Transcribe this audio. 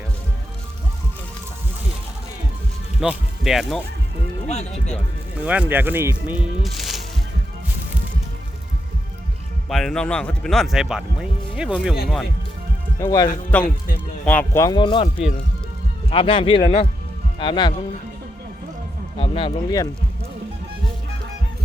เนาะแดดเนาะอุ้ยสุดยอดมือว่านแดดก็นี่อีกมี บ้านน้องๆเขาจะไปนอนใส่บัตรไหมบ่มีหม้องนอน นึกว่าต้อง หอบของมานอนพี่ อาบน้ำพี่แล้วเนาะ อาบน้ำโรงเรียน